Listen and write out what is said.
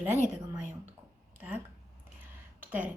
Tego majątku, tak? 4.